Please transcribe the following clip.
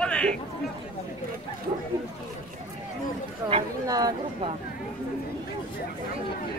To inna grupa.